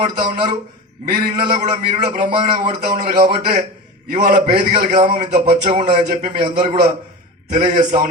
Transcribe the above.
పడతా ఉన్నారు. మీరు ఇళ్లలో కూడా మీరు కూడా బ్రహ్మాండంగా పడతా ఉన్నారు. కాబట్టి ఇవాళ బేతిగల్ గ్రామం ఇంత పచ్చగా ఉన్నదని చెప్పి మీ అందరు కూడా తెలియజేస్తా ఉన్నారు.